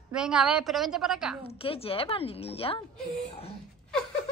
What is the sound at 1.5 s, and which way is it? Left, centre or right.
A woman's voice, left.